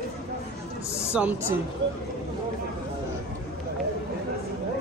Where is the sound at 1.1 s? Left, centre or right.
Centre.